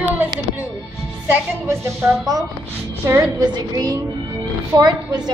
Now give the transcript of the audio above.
Room is the blue, second was the purple, third was the green, fourth was the